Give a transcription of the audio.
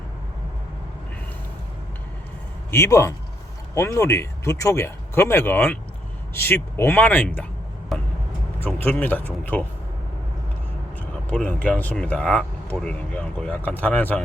2번 온누리 두 촉에 금액은 15만원입니다. 중투입니다. 중투. 자, 뿌리는 괜찮습니다. 뿌리는 괜찮고 약간 탄현상.